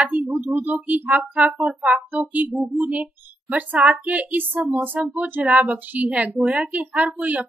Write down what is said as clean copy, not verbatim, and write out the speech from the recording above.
ही हुदहुदों की हक हक और फाख्तों की हू हू ने बरसात के इस मौसम को जला बख्शी है। गोया कि हर कोई।